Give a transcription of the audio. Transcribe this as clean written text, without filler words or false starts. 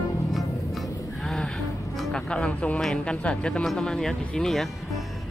Nah, kakak langsung mainkan saja teman-teman ya di sini ya.